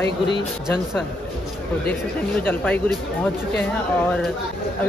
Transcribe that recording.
Jalpaiguri junction. तो देख सकते हैं न्यू जलपाईगुड़ी पहुंच चुके हैं और अभी।